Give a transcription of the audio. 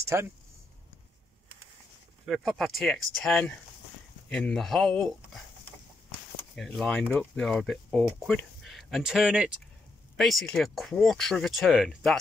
So we pop our TX10 in the hole, get it lined up, they are a bit awkward, and turn it basically a quarter of a turn.